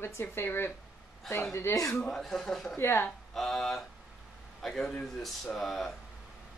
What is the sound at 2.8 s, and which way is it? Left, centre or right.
Speech, left.